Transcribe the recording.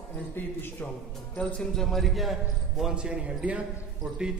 And teeth strong. Calcium से हमारी क्या है, बोन्स यानी हड्डियां और टीथ।